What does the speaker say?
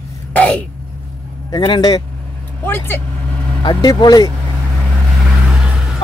എങ്ങനെയുണ്ട്? അടിപൊളി.